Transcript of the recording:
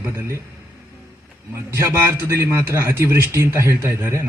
ಸಂದರ್ಭದಲ್ಲಿ ಮಧ್ಯ ಭಾರತದಲ್ಲಿ ಮಾತ್ರ ಅತಿವೃಷ್ಟಿ ಅಂತ ಹೇಳ್ತಾ ಇದ್ದಾರೆ.